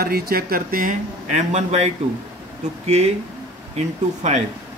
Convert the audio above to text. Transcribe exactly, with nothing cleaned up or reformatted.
Recheck करते हैं M one by two तो के इंटू फाइव।